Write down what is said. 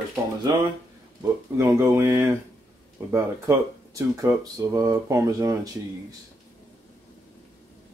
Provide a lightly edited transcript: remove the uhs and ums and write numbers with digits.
Parmesan, but we're gonna go in with about a cup, 2 cups of Parmesan cheese.